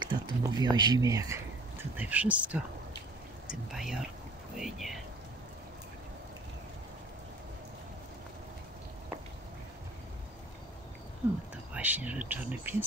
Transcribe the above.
Kto tu mówi o zimie, jak tutaj wszystko w tym bajorku płynie. O, to właśnie rzeczony pies.